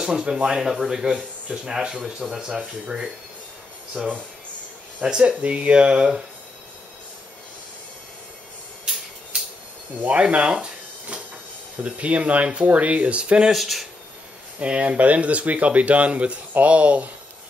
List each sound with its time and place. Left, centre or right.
0.0 s speech: centre
5.0 s speech: right
9.3 s insect: right
9.9 s speech: right
10.5 s a sound: right
11.8 s speech: right
13.5 s speech: centre
14.6 s speech: right